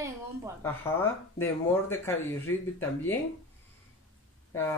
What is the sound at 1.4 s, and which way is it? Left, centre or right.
Speech, centre.